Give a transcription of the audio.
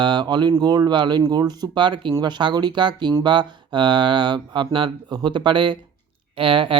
Allwin gold বা Allwyn gold super কিংবা সাগরিকা কিংবা আপনার হতে পারে।